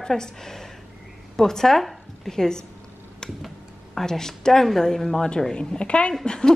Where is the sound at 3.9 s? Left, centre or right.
Centre.